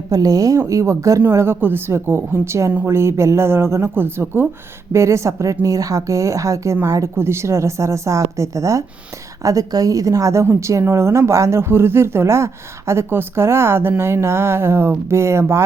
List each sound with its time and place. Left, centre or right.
0.1 s a woman's voice: right